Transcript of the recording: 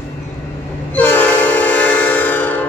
(no speech)